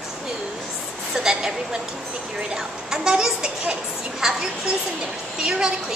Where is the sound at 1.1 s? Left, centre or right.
Centre.